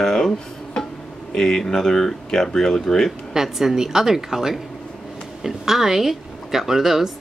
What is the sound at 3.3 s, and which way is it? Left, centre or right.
Speech, centre.